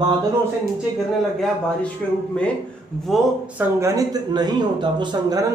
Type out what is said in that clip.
बादलों से नीचे गिरने लग गया बारिश के रूप में, वो संघनित नहीं होता, वो संघनन।